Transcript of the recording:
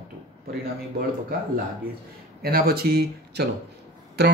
પરિણામી બળ બકા લાગે જ. એના પછી ચલો.